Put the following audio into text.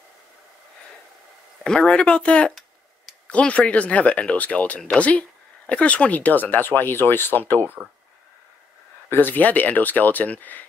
Am I right about that? Golden Freddy doesn't have an endoskeleton, does he? I could have sworn he doesn't. That's why he's always slumped over. Because if he had the endoskeleton,